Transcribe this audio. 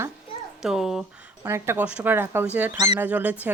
তো অনেকটা কষ্ট করে রাখা হয়েছে, ঠান্ডা জলে।